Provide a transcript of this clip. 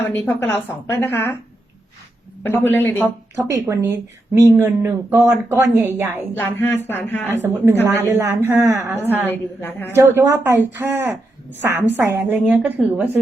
วันนี้พบกับเราสองเปิ้ลนะคะ วันนี้พูดเรื่องอะไรดี Topic วันนี้มีเงินหนึ่งก้อนก้อนใหญ่ 1.5 ล้าน1.5 ล้าน อ่ะสมมติ1 ล้านหรือ1.5 ล้าน ทำอะไรดี1.5 ล้าน จะว่าไปถ้า300,000อะไรเงี้ยก็ถือว่าซื้อ